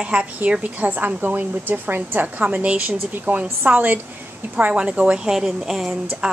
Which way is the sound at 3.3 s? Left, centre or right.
Right.